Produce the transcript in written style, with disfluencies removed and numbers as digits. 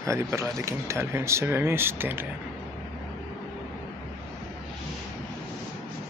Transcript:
هذه برادة قيمتها 2760 ريال.